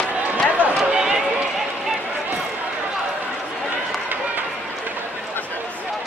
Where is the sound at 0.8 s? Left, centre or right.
Centre.